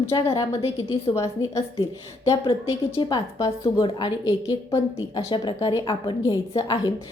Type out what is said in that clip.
तुमच्या घरामध्ये किती सुवासिनी असतील त्या प्रत्येकीचे 5-5 सुगड आणि एक एक पंती अशा प्रकारे आपण घ्यायचं आहे.